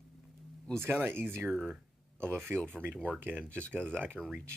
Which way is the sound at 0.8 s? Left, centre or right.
Right.